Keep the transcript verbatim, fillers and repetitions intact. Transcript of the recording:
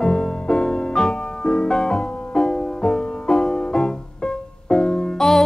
Og